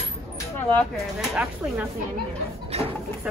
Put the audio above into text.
My locker, there's actually nothing in here except